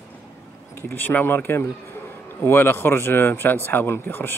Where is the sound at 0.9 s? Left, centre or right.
Left.